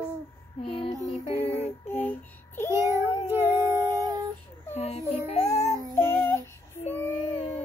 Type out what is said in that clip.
Happy birthday to you. Happy birthday to you.